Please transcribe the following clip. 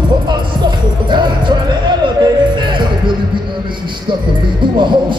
For unstoppable, trying to elevate it now. To really be honest, you stuck with me through my whole.